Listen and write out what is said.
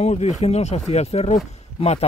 Estamos dirigiéndonos hacia el cerro Mata.